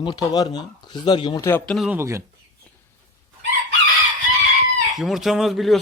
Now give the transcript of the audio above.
Yumurta var mı? Kızlar, yumurta yaptınız mı bugün? Yumurtamız biliyorsunuz.